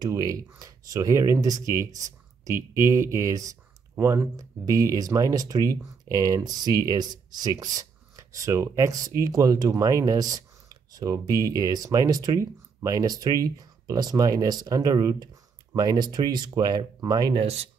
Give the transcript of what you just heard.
2a. So here in this case, the a is 1, b is minus 3, and c is 6. So x equal to minus, so b is minus 3, minus 3 plus minus under root minus 3 square minus